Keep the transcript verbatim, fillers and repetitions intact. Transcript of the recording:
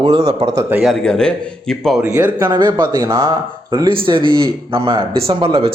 அவர் அந்த படத்தை தயாரிக்காரு. இப்போ அவர் ஏற்கனவே பார்த்தீங்கன்னா ரிலீஸ் தேதி நம்ம டிசம்பரில்.